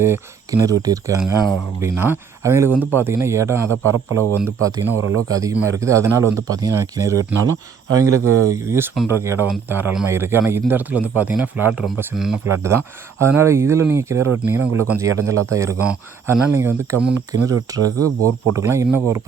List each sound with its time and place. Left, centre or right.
0.0 s speech: centre
4.4 s speech: right
5.3 s speech: centre
8.1 s speech: right
8.4 s speech: centre